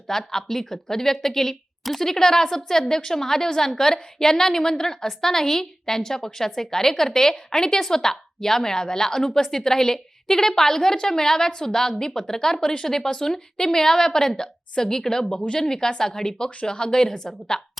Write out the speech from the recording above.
आपली खदखद व्यक्त केली. दुसरीकडे रासपचे अध्यक्ष महादेव जानकर यांना निमंत्रण असतानाही त्यांच्या पक्षाचे कार्यकर्ते आणि ते स्वतः या मेळाव्याला अनुपस्थित राहिले. तिकडे पालघरच्या मेळाव्यात सुद्धा अगदी पत्रकार परिषदेपासून ते मेळाव्यापर्यंत सगळीकडे बहुजन विकास आघाडी पक्ष हा गैरहजर होता.